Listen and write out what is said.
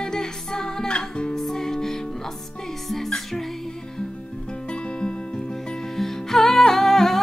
Dissonance, it must be set straight.